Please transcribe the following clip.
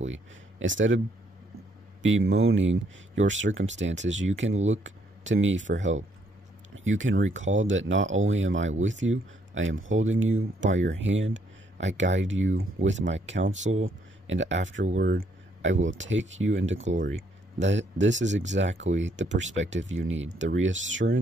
Instead of bemoaning your circumstances, you can look to me for help. You can recall that not only am I with you, I am holding you by your hand, I guide you with my counsel, and afterward I will take you into glory. This is exactly the perspective you need, the reassurance.